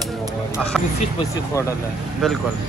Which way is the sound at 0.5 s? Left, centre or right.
Centre.